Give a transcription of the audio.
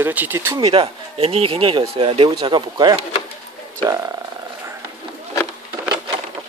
GT2입니다. 엔진이 굉장히 좋았어요. 내부 잠깐 볼까요? 자.